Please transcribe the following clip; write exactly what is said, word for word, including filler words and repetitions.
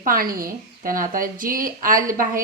पाणी आहे त्यांना आता जी आल बाहेर.